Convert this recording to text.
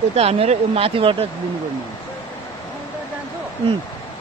यता हानेर यो माथिबाट लिनुपर्ने।